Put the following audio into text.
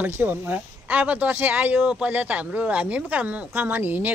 के भन्नु? अब दसैँ आयो, पहिला त हामी पनि कमान हिँडेको।